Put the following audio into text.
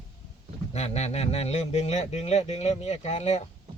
นั่นนั่นนั่นนั่นเริ่มดึงแล้วดึงแล้วดึงแล้วมีอาการแล้ว